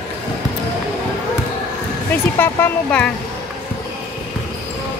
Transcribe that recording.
Kay si Papa mo ba?